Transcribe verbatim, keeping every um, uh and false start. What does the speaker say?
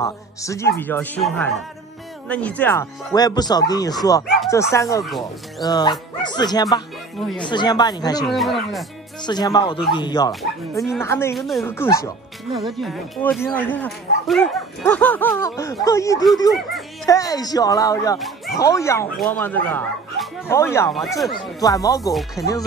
啊，实际比较凶悍的。那你这样，我也不少跟你说，这三个狗，呃，四千八，四千八，你看行不行？四千八我都给你要了。你拿那个那个更小。那个更小。我天啊，你看，不是，哈哈哈，一丢丢，太小了，我这好养活吗？这个好养吗？这短毛狗肯定是。